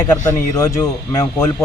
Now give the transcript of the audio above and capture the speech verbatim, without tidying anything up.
కార్యకర్తని ఈరోజు మేము కోల్పో.